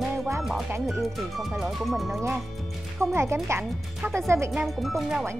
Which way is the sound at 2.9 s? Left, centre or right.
Right.